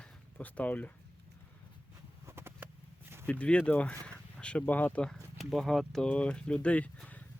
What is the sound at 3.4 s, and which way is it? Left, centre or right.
Speech, centre.